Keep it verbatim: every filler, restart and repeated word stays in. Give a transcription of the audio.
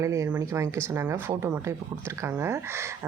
காலையில் ஏழு மணிக்கு வாங்கிக்க சொன்னாங்க. ஃபோட்டோ மட்டும் இப்போ கொடுத்துருக்காங்க.